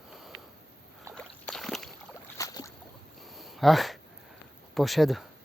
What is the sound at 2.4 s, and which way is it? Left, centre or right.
Boat, centre.